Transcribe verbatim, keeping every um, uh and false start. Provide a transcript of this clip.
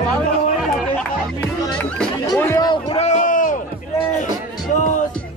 ¡Julio, jurado! tres, dos.